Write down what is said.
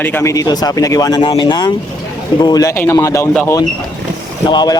Balik kami dito sa pinag-iwanan namin ng gulay, ay ng mga dahon-dahon. Nawawala.